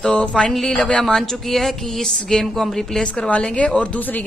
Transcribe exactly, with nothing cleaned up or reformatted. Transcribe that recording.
तो फाइनली लव्या मान चुकी है कि इस गेम को हम रिप्लेस करवा लेंगे और दूसरी।